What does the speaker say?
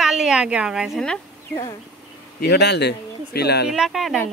काली आ गया होगा इसे ना। ये डाल दे पीला। पीला का डाल।